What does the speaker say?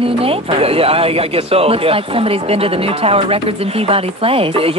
New neighbor. Yeah, I guess so. Looks like somebody's been to the new Tower Records in Peabody Place.